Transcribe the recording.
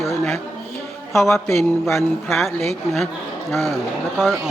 เยอะนะ เพราะว่าเป็นวันพระเล็กนะ แล้วก็